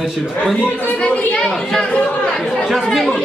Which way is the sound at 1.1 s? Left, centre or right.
Left.